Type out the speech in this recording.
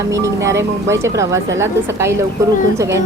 आम्ही निघणार आहे मुंबईच्या प्रवासाला. तर सकाळी लवकर उठून सगळ्यांची.